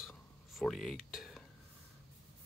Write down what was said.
48.